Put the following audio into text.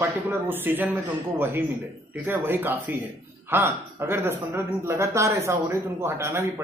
Particular उस season में तो उनको वही मिले, ठीक है, वही काफी है। हाँ, अगर 10-15 दिन लगातार ऐसा हो रही है तो उनको हटाना भी पड़ेगा।